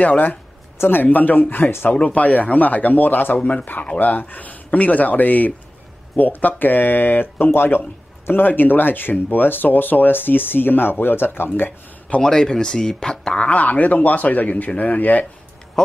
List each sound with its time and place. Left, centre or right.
0.0 s speech: left
0.7 s speech: left
2.0 s speech: left
12.2 s speech: centre; by 15.2 s left